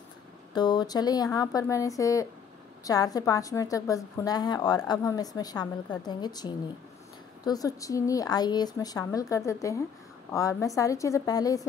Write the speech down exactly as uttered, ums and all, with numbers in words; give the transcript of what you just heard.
तो चलिए यहाँ पर मैंने इसे चार से पाँच मिनट तक बस भुना है और अब हम इसमें शामिल कर देंगे चीनी। तो दोस्तों चीनी आइए इसमें शामिल कर देते हैं। और मैं सारी चीज़ें पहले इसे